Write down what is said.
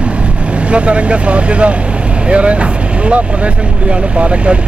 ഉഷ്ണതരംഗ സാധ്യത ഏറെ ഉള്ള പ്രദേശം കൂടിയാണ് പാലക്കാട്.